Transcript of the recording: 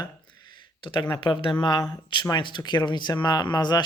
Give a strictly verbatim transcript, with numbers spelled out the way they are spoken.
to tak naprawdę ma, trzymając tu kierownicę, ma, ma zasięg.